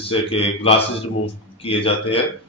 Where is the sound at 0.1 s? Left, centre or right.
Centre.